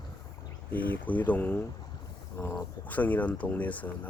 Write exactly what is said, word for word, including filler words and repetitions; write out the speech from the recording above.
이 구유동 어, 복성이라는 동네에서.